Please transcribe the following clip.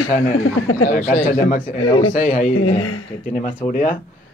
Allá en la cárcel de en la U6, ahí que tiene más seguridad.